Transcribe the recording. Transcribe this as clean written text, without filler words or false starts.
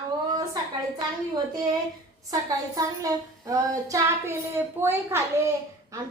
अहो, सकाळी चांगली होते, सकाळी चांगलं चहा पेले, पोहे खाले आणि.